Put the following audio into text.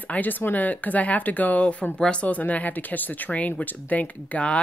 I just want to, because I have to go from Brussels and then I have to catch the train, which thank God.